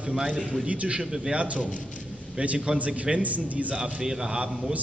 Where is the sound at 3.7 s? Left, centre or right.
Right.